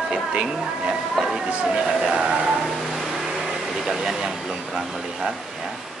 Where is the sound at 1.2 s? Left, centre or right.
Centre.